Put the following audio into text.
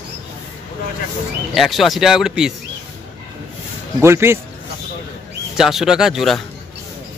180 টাকা করে piece. Gold piece 400 টাকা জোড়া।